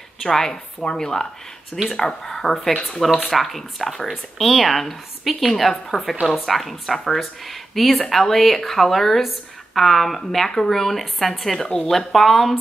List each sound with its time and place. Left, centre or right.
0.2 s a woman's voice: centre
11.6 s speech: centre
12.1 s a woman's voice: centre